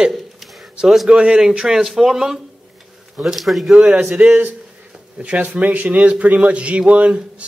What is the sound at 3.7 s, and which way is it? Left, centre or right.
Speech, right.